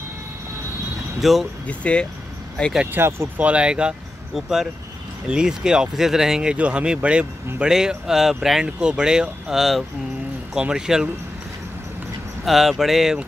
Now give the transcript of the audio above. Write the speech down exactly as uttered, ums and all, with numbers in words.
जो जिससे एक अच्छा फुटफॉल आएगा। ऊपर लीज के ऑफिसेज रहेंगे जो हमें बड़े बड़े ब्रांड को, बड़े कॉमर्शियल, बड़े।